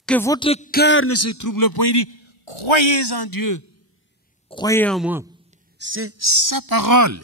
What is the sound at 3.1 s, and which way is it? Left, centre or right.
Speech, left.